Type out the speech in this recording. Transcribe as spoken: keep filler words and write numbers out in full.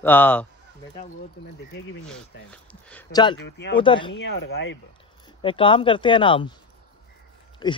हाँ। बेटा, वो तुम्हें दिखेगी भी नहीं उस टाइम। चल, उधर। है और गायब। एक काम करते हैं ना हम।